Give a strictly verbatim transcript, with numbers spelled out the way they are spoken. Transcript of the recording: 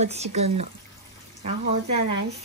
七根呢，然后再来。